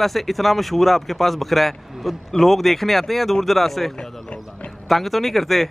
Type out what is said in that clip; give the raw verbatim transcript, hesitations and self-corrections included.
से इतना मशहूर आपके पास बकरा है, तो लोग देखने आते हैं दूर दराज से? ज़्यादा लोग आते हैं। तंग तो नहीं करते?